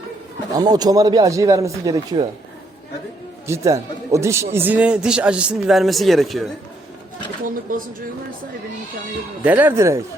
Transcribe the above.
Ama o çomara bir acıyı vermesi gerekiyor. Hadi. Cidden. O diş izini, diş acısını bir vermesi gerekiyor. Bir tonluk basınç uygularsa ebenin imkanı yok. Deler direkt.